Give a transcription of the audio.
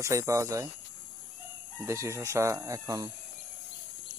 শশাই পাওয়া যায়। দেশি শশা এখন।